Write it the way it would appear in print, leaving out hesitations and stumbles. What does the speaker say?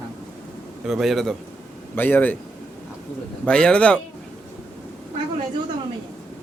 এবার ভাইয়ারে দাও, ভাইয়ারে, ভাইয়ারে দাও। পাগল হয়ে যাবো তো আমার মেয়ে।